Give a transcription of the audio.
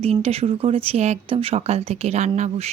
দিনটা শুরু করেছি একদম সকাল থেকে, রান্না বসিয়ে।